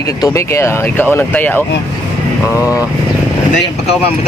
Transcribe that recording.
Tubig kaya ikaw nagtaya oh. Oh. Hindi, pagkauman.